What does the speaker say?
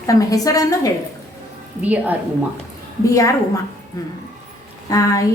ತಮ್ಮ ಹೆಸರನ್ನು ಹೇಳಬೇಕು. BR Uma. BR Uma.